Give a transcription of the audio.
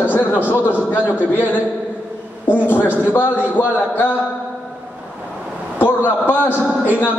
Hacer nosotros este año que viene un festival igual acá por la paz en